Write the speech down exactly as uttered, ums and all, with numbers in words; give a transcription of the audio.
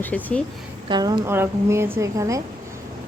বসেছি, কারণ ওরা ঘুমিয়েছে এখানে।